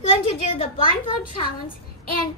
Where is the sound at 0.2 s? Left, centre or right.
Centre.